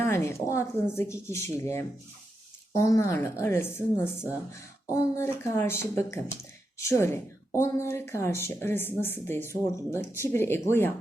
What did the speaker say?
Yani o aklınızdaki kişiyle onlarla arası nasıl? Onlara karşı bakın. Şöyle, onlara karşı arası nasıl diye sorduğumda kibir, ego yapma.